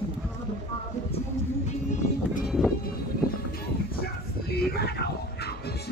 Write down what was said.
Just leave it all.